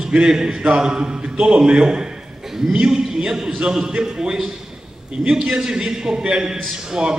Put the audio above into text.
Gregos dado por Ptolomeu, 1500 anos depois, em 1520, Copérnico descobre.